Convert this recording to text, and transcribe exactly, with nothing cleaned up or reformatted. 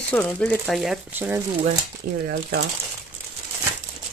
Sono delle paillette, ce n'è due in realtà.